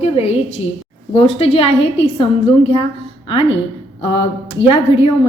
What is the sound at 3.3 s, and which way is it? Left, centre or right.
Speech, centre.